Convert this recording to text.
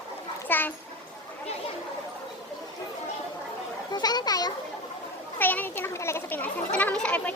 Saan? So, saan na tayo? So, ayan, nandito na kami talaga sa Pinas. Nandito na kami sa airport.